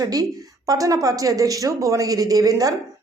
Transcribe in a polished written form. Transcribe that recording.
రెడ్డి, పట్టణ పార్టీ అధ్యక్షుడు భువనగిరి దేవేందర్,